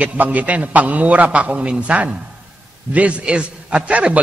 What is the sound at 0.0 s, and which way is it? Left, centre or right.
A man's voice, right.